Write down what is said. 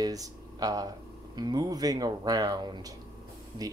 Is moving around the